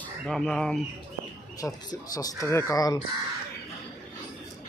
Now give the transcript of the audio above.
राम राम, सत श्री अकाल।